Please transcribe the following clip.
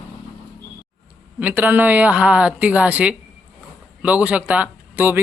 मित्रांनो, हा हत्ती घास आहे, बघू शकता तो बी.